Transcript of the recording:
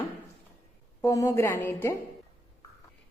Pomegranate.